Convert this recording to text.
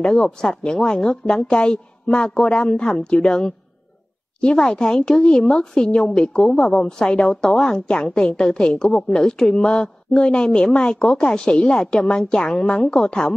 Đã gột sạch những oan ức đắng cay mà cô đã âm thầm chịu đựng. Chỉ vài tháng trước khi mất, Phi Nhung bị cuốn vào vòng xoay đấu tố ăn chặn tiền từ thiện của một nữ streamer. Người này mỉa mai cố ca sĩ là trùm ăn chặn, mắng cô thảo.